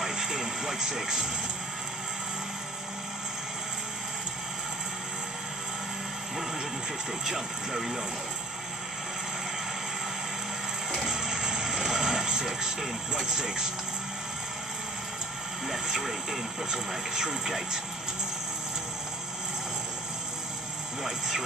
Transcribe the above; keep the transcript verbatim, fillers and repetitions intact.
In, right six. one hundred fifty, jump, very long. Left six, in, right six. Left three, in, bottleneck, through gate. Right three.